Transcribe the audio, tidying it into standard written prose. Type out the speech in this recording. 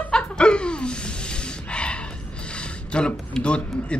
चलो दो।